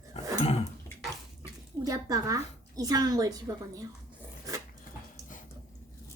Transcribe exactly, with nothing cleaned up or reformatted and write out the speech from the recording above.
우리 아빠가 이상한 걸 집어가네요.